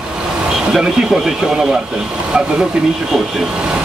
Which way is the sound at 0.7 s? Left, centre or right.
Centre.